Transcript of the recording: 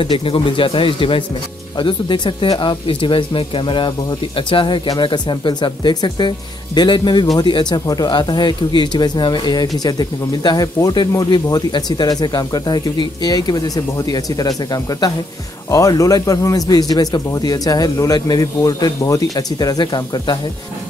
देखने को मिल जाता है इस डिवाइस में। और दोस्तों देख सकते हैं आप इस डिवाइस में कैमरा बहुत ही अच्छा है। कैमरा का सैंपल्स आप देख सकते हैं। डे लाइट में भी बहुत ही अच्छा फोटो आता है क्योंकि इस डिवाइस में हमें AI feature देखने को मिलता है। पोर्ट्रेट मोड भी बहुत ही अच्छी तरह से काम करता है क्योंकि AI की वजह से बहुत ही अच्छी तरह से काम करता है। और लो लाइट परफॉर्मेंस भी इस डिवाइस का बहुत ही अच्छा है। लो लाइट में भी पोर्ट्रेट बहुत ही अच्छी तरह से काम करता है।